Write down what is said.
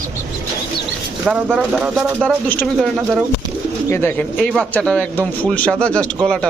দাঁড়াও দাঁড়াও দাঁড়াও দাঁড়াও দাঁড়াও, দুষ্টুমি করে না, দাঁড়াও। এ দেখেন, এই বাচ্চাটাও একদম ফুল সাদা, জাস্ট গলাটা।